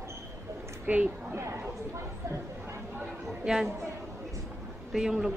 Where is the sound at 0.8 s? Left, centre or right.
Right.